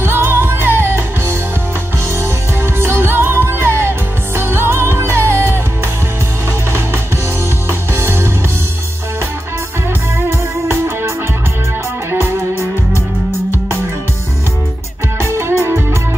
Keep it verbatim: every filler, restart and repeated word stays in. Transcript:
Lonely, so lonely, so lonely.